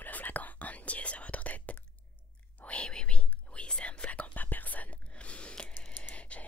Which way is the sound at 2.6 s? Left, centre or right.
Left.